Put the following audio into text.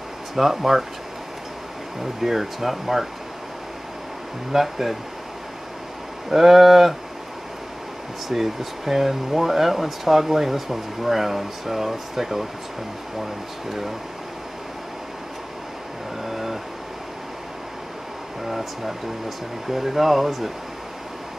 It's not marked. Oh dear, it's not marked. Not good. Let's see, this pin, one, that one's toggling, this one's ground. So let's take a look at pins 1 and 2. That's not doing us any good at all, is it?